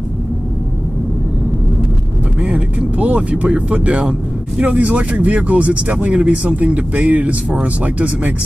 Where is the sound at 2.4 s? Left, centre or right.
Right.